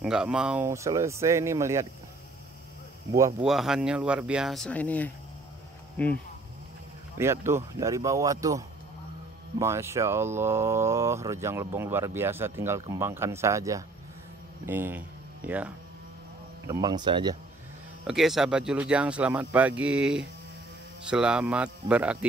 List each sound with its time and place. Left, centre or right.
0.0 s speech: centre
3.2 s speech: centre
3.4 s speech: centre
7.2 s speech: centre
18.0 s speech: centre